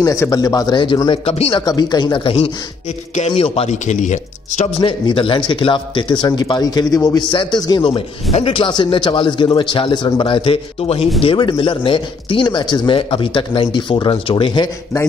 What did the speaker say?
ऐसे बल्लेबाज रहे हैं जिन्होंने कभी ना कभी कहीं ना कहीं एक कैमियो पारी खेली है। स्टब्स ने नीदरलैंड्स के खिलाफ 33 रन की पारी खेली थी, वो भी 37 गेंदों में। हेनरिक क्लासेन ने 44 गेंदों में 46 रन बनाए थे। तो वहीं डेविड मिलर ने 3 मैचेस में अभी तक 94 रन जोड़े हैं।